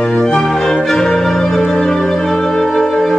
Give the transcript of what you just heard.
(no speech)